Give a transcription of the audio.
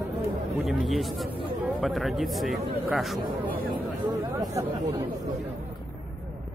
Будем есть по традиции кашу.